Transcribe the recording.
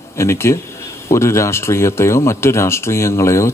എനിക്ക് ഒരു രാഷ്ട്രീയത്തെയോ മറ്റു രാഷ്ട്രീയങ്ങളെയോ.